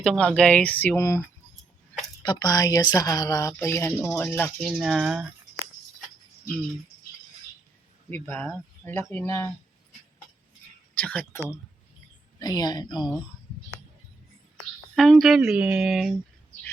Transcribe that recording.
Ito nga guys, yung papaya sa harap. Ayan, oh, ang laki na. Diba? Ang laki na. Tsaka to. Ayan, oh. Ang galing.